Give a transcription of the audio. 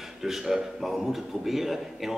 Dus, maar we moeten het proberen in